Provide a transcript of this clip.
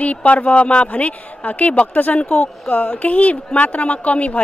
पर्वमा भने केही भक्तजनको केही मात्रामा कमी भए।